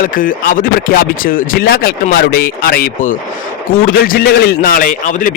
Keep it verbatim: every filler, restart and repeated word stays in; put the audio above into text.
അവധി പ്രഖ്യാപിച്ച് ജില്ലാ കളക്ടർമാരുടെ അറിയിപ്പ്. കൂടുതൽ ജില്ലകളിൽ നാളെ അവധി.